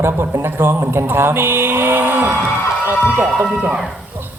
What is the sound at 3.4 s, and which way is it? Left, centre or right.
Speech, centre.